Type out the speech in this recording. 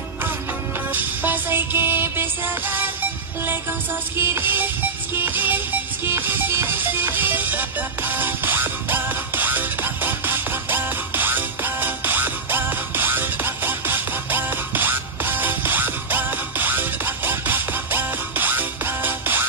Pasai ke besadar, lekong so skiri, skiri, skiri, skiri, skiri.